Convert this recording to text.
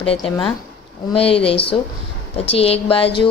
આપણે તેમાં ઉમેરી દઈશું. પછી એક બાજુ.